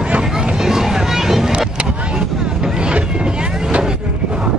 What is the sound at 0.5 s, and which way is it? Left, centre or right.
Boat, centre.